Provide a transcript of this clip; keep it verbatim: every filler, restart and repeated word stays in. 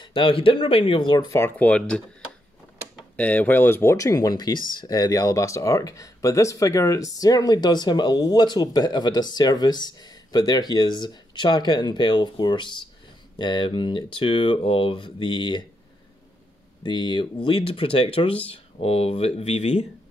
Now, he didn't remind me of Lord Farquaad uh, while I was watching One Piece, uh, the Alabasta arc, but this figure certainly does him a little bit of a disservice. But there he is, Chaka and Pell, of course, um, two of the, the lead protectors of Vivi.